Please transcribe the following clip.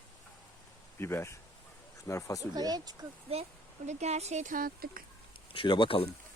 Biber. Şunlar fasulye. Yukarıya çıkıp ve buradaki her şeyi tanıttık. Şöyle bakalım.